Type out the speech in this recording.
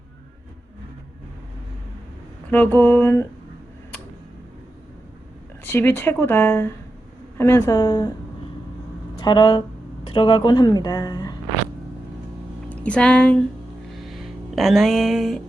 그러곤 집이 최고다 하면서 자러 들어가곤 합니다. 이상 나나의.